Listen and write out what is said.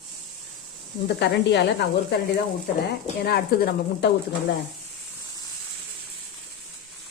இந்த கரண்டியால் நான் ஒரு கரண்டி தான் ஊற்றுறேன். ஏன்னா அடுத்தது நம்ம முட்டை ஊற்றணும்ல.